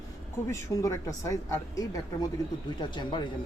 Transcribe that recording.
খুবই সুন্দর একটা সাইজ। আর এই ব্যাগটার মধ্যে কিন্তু দুইটা চেম্বার, এই যে।